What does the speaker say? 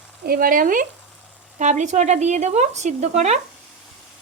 এবারে আমি কাবলি ছোলাটা দিয়ে দেবো সিদ্ধ করা।